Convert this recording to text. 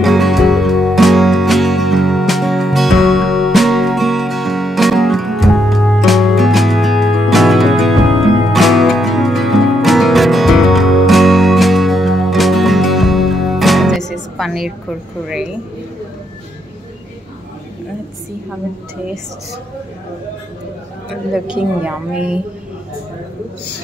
This is paneer kurkure. Let's see how it tastes. Looking yummy.